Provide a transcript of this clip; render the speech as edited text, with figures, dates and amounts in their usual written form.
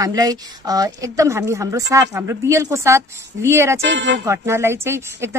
हामीलाई एकदम हामी हाम्रो साथ, हाम्रो बिएलको साथ लिएर चाहिँ यो घटनालाई चाहिँ एकदम।